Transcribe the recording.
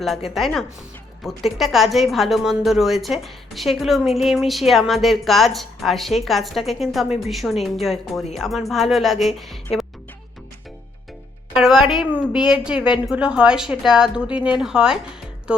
লাগে, তাই না? প্রত্যেকটা কাজেই ভালো মন্দ রয়েছে, সেগুলো মিলিয়ে মিশিয়ে আমাদের কাজ, আর সেই কাজটাকে কিন্তু আমি ভীষণ এনজয় করি, আমার ভালো লাগে। এবং মারোয়াড়ি বিয়ের যে ইভেন্টগুলো হয় সেটা দুদিনের হয়। তো।